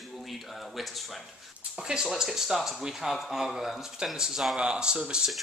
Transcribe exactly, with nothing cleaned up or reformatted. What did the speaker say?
You will need a waiter's friend. Okay, so let's get started. We have our, uh, let's pretend this is our, uh, service situation.